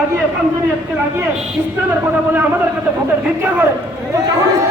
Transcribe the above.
লাগিয়ে, পাঞ্জাবি একটি লাগিয়ে ইসলামের কথা বলে আমাদের কাছে ভোটের ভিক্ষা করে। তো যখন।